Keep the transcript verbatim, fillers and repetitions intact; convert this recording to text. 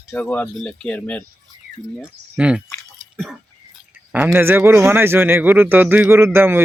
আর দিলে কের মের কিনে। হুম, আপনি যে গরু বানাইছেন এই গরু তো দুই গরুর দাম।